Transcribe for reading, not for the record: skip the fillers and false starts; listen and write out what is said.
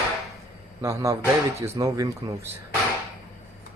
Нагнав 9 і знов вімкнувся.